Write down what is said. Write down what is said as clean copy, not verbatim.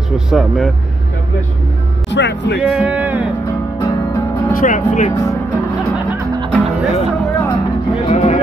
What's up, man? God bless you. Trapflix. Yeah. Trap Flicks. That's who we are.